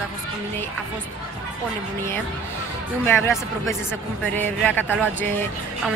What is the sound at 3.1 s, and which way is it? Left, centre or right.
Speech, centre.